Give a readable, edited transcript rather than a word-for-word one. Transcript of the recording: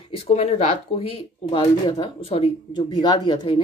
इसको मैंने रात को ही उबाल दिया था, सॉरी जो भिगा दिया था इन्हें।